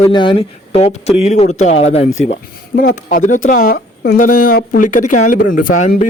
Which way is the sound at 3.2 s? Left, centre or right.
Left.